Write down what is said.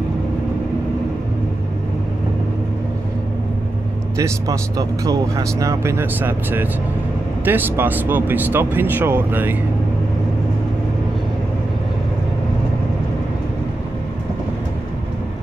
This bus stop call has now been accepted. This bus will be stopping shortly.